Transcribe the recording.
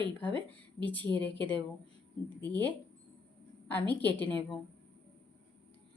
এইভাবে বিছিয়ে রেখে দেব, দিয়ে আমি কেটে নেব।